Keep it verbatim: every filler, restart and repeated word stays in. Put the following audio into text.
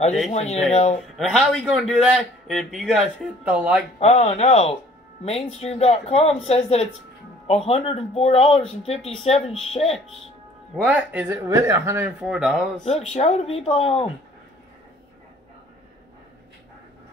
I just want you to know. And how are we gonna do that if you guys hit the like button? Oh no. Mainstream dot com says that it's a hundred and four dollars and fifty-seven cents. What? Is it really a hundred and four dollars? Look, show the people home.